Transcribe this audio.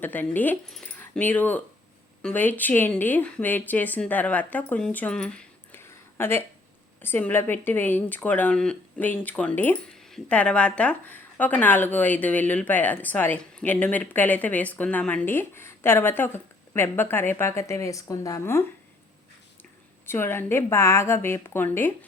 ఉంటుందండి. మీరు వెయిట్ చేయండి. వెయిట్ చేసిన తర్వాత కొంచెం అదే సిమ్లో పెట్టి వేయించుకోండి. తర్వాత ఒక 4-5 వెల్లుల్లిపాయ, సారీ, ఎండుమిరపకాయలు అయితే వేసుకుందామండి. తర్వాత ఒక రెబ్బ కరివేపాకు అయితే వేసుకుందాము. చూడండి, బాగా వేపుకోండి.